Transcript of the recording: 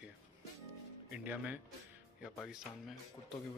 India में या पाकिस्तान में कुत्तों की।